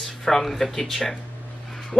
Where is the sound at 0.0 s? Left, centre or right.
Centre.